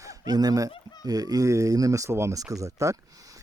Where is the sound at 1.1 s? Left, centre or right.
Right.